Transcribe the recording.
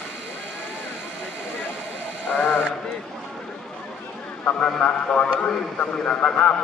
เออ ทำนั้นนะก่อนเอ้ยจำนี่นะราคา